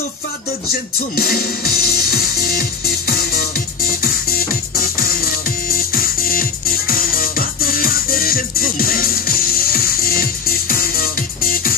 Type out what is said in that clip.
Father gentleman. Mother, father, gentleman.